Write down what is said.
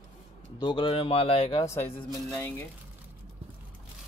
दो कलर में माल आएगा, साइजेस मिल जाएंगे।